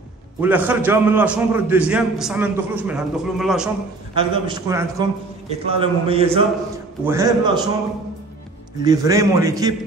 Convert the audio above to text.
ولا خرجه من la chambre deuxième، بصح ما ندخلوش منها، ندخلوا من la chambre هكذا باش تكون عندكم اطلالة مميزة. وهاد la chambre اللي vraiment l'équipe.